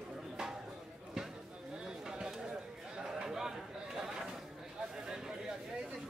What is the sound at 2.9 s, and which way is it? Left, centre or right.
Chatter, centre.